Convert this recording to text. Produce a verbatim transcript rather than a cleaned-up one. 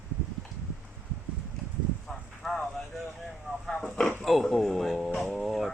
สั่งข้าวไรเดอร์แม่งเอาข้าวมาส่ง โอ้โห